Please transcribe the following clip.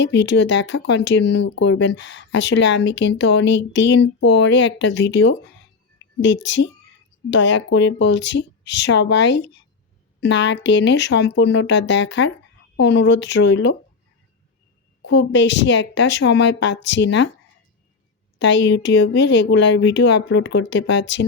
Video দেখা continue করবেন। আসলে আমি কিন্তু অনেক দিন পরে একটা ভিডিও দিচ্ছি, দয়া করে বলছি সবাই না টেনে সম্পূর্ণটা দেখার অনুরোধ রইল। খুব বেশি একটা সময় পাচ্ছি না, তাই ইউটিউবে regular video upload করতে পারছি না।